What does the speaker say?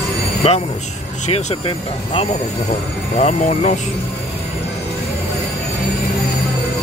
Vámonos, 170, vámonos mejor, vámonos.